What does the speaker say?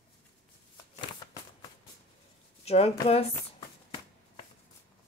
Drug bust.